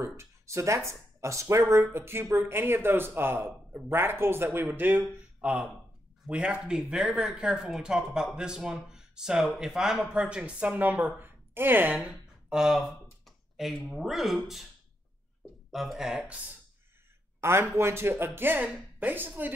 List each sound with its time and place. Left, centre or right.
0.0 s a man's voice: right
12.0 s speech: centre
15.7 s speech: centre
17.4 s a man's voice: right